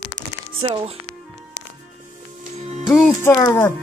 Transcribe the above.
So, Boo Firework.